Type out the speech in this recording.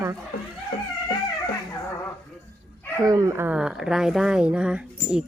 เพิ่มรายได้นะคะ อีก